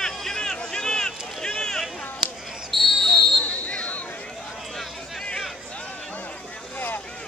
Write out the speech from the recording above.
Get up! Get up! Get up!